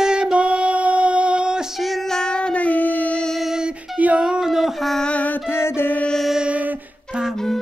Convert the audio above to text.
も知らない世の果てで。